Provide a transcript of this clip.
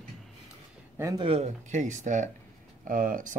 In the case that